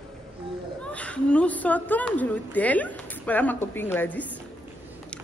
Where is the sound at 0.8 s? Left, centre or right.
Centre.